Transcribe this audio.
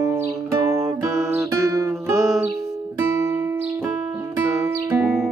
العباد الغافلين قبلك.